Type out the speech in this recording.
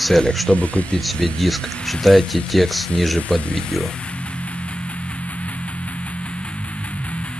Целях. Чтобы купить себе диск, читайте текст ниже под видео.